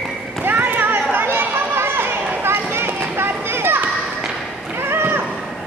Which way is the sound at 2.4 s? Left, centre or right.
Right.